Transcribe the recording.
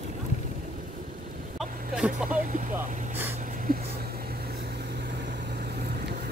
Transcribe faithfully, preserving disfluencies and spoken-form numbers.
Keine Bautica.